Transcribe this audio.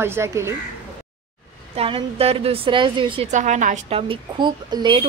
मजा केली. त्यानंतर दुसऱ्याच दिवशीचा हा नाश्ता. मी खूप लेट.